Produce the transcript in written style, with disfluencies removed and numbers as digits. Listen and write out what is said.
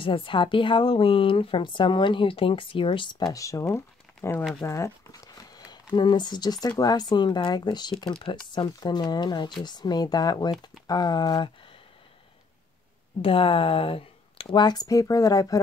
It says, Happy Halloween from someone who thinks you're special. I love that. And then this is just a glassine bag that she can put something in. I just made that with the wax paper that I put